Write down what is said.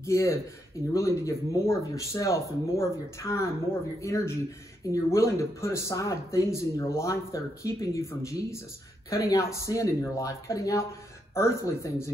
Give, and you're willing to give more of yourself and more of your time, more of your energy, and you're willing to put aside things in your life that are keeping you from Jesus, cutting out sin in your life, cutting out earthly things.